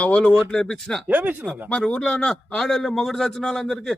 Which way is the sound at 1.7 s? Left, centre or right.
Centre.